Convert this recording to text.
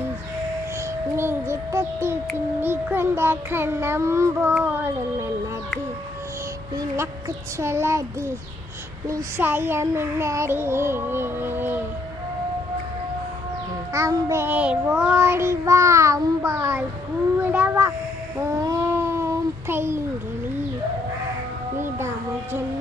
நெஞ்சத்தட்டி பின்னி கொண்ட கண்ணம்போலும் நதி நினக்கு செலதி நிஷயமின்னடி. அம்பே ஓடி வா, அம்பாள் கூடவா, ஓம் பைங்கிளி நீதாம.